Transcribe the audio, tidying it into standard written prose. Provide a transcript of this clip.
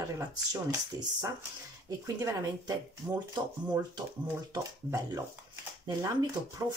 Relazione stessa, e quindi veramente molto molto molto bello. Nell'ambito